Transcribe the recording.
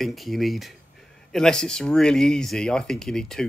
Think you need, unless it's really easy, I think you need two